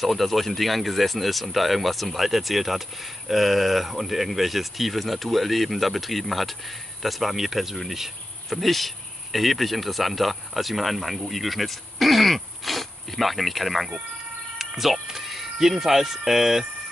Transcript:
Unter solchen Dingern gesessen ist und da irgendwas zum Wald erzählt hat und irgendwelches tiefes Naturerleben da betrieben hat. Das war mir persönlich, für mich, erheblich interessanter, als wie man einen Mango-Igel schnitzt. Ich mag nämlich keine Mango. So, jedenfalls.